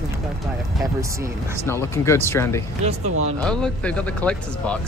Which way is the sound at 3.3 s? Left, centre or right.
Centre.